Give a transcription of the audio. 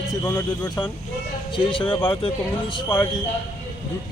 গণডেপুটেশন। সেই হিসেবে ভারতের কমিউনিস্ট পার্টি।